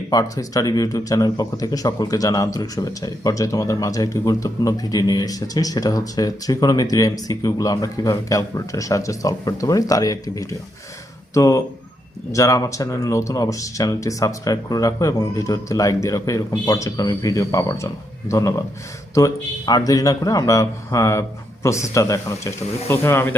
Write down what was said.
Partha study YouTube channel পক্ষ থেকে সকলকে জানাই আন্তরিক শুভেচ্ছা। এই পর্যায়ে তোমাদের মাঝে একটি গুরুত্বপূর্ণ ভিডিও নিয়ে এসেছি, সেটা হচ্ছে ত্রিকোণমিতির এমসিকিউগুলো আমরা কীভাবে ক্যালকুলেটরের সাহায্যে সলভ করতে পারি তারই একটি ভিডিও। তো যারা আমার চ্যানেলে নতুন, অবশ্যই চ্যানেলটি সাবস্ক্রাইব করে রাখো এবং ভিডিওতে লাইক দিয়ে রাখো এরকম পর্যায়ক্রমিক ভিডিও পাওয়ার জন্য। ধন্যবাদ। তো আর দেরি না করে আমরা প্রসেসটা দেখানোর চেষ্টা করি। প্রথমে আমি